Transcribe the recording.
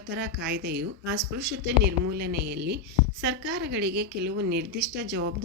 ಕಾಯ್ದೆಯು ಅಸ್ಪೃಶ್ಯತೆ ನಿರ್ಮೂಲನೆಯಲ್ಲಿ ಸರ್ಕಾರಗಳಿಗೆ ಕೆಲವು ನಿರ್ದಿಷ್ಟ ಜವಾಬ್ದಾರಿ.